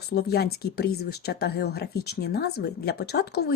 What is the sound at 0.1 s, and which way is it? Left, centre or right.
Speech, left.